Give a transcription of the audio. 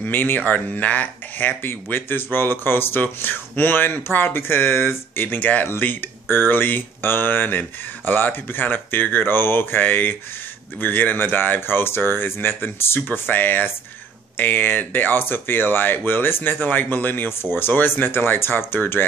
Many are not happy with this roller coaster. One, probably because it got leaked early on, and a lot of people kind of figured, oh, okay, we're getting a dive coaster. It's nothing super fast. And they also feel like, well, it's nothing like Millennium Force, or it's nothing like Top Thrill Drag.